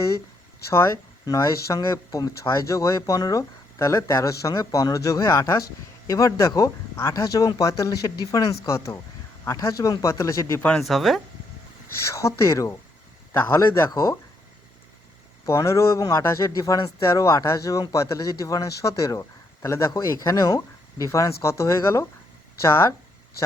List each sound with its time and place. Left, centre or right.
0.7 s speech: left
2.0 s speech: left
2.3 s speech: left
10.8 s speech: centre
12.0 s speech: left
15.4 s speech: left